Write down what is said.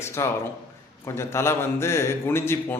Extra வரும். கொஞ்சம் தலை வந்து குனிஞ்சி போகணும்.